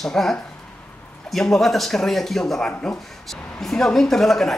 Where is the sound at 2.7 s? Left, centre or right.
Centre.